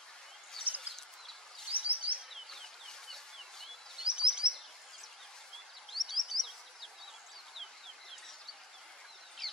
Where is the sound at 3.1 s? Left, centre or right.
Centre.